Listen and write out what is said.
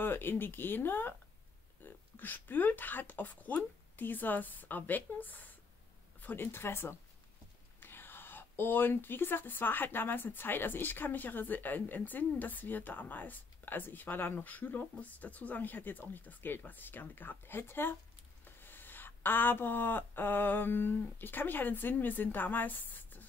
Indigene gespült hat aufgrund dieses Erweckens von Interesse. Und wie gesagt, es war halt damals eine Zeit, also ich kann mich entsinnen, dass wir damals, also ich war da noch Schüler, muss ich dazu sagen, ich hatte jetzt auch nicht das Geld, was ich gerne gehabt hätte. Aber ich kann mich halt entsinnen, wir sind damals,